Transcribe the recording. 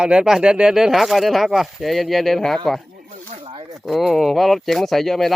เดินไปเดินเดินเดินหาก่อนเดินหาก่อนใจเย็นๆเดินหาก่อน มันหลายเลย เพราะรถเก๋งมันใส่เยอะไม่ได้